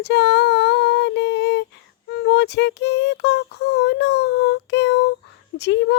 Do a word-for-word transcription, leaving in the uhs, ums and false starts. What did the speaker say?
জানে, বোঝে কি কখনো কেউ জীবন।